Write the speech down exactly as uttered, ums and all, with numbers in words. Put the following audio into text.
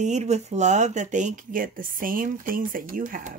Lead with love that they can get the same things that you have.